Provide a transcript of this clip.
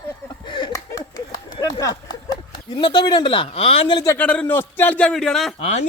ഇന്നത്തെ വീഡിയോ ഉണ്ടല്ലോ, ആഞ്ഞലി ചക്കയുടെ ഒരു നൊസ്റ്റാൾജിയ വീഡിയോ ആണ്.